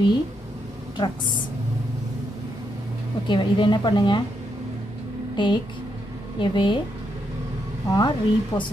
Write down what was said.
Trucks. ஓகேவா? இது என்ன பண்ணுங்க? Take away or repossess.